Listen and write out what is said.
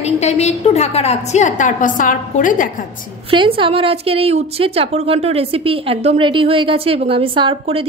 টাইমে একটু ঢাকা রাখছি আর তারপর সার্ভ করে দেখাচ্ছি। ফ্রেন্ডস, আমার আজকের এই উচ্ছের চাপড় ঘন্ট রেসিপি একদম রেডি হয়ে গেছে এবং আমি সার্ভ করে।